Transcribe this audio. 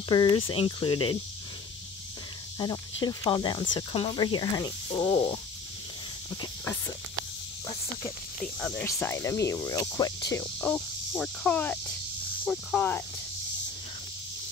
Helpers included. I don't want you to fall down, so come over here, honey. Oh, okay. Let's look at the other side of you real quick too. Oh, we're caught. We're caught.